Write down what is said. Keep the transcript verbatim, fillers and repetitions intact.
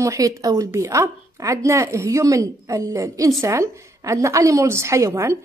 المحيط أو البيئة. عندنا human الإنسان، عندنا animals حيوان.